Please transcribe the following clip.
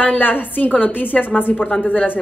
Las 5 noticias más importantes de la semana.